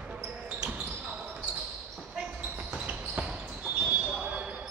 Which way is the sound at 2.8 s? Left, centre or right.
Right.